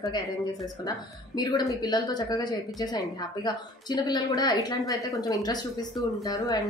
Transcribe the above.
చక్కగా అరేంజ్ చేసేసుకున్నా. మీరు కూడా మీ పిల్లలతో చక్కగా చేయించేసేయండి హ్యాపీగా. చిన్నపిల్లలు కూడా ఇట్లాంటివి అయితే కొంచెం ఇంట్రెస్ట్ చూపిస్తూ ఉంటారు. అండ్.